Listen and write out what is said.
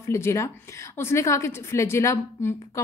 Flagella. उसने कहा कि फ्लैजिला का।